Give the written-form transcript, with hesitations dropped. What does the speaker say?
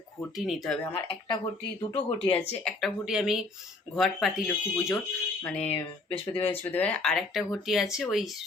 ঘটি নিতে হবে। আমার একটা ঘটি, দুটো ঘটি আছে। একটা ঘটি আমি ঘট পাতি লক্ষ্মী পুজোর, মানে বৃহস্পতিবার বৃহস্পতিবার, আর একটা ঘটি আছে ওই।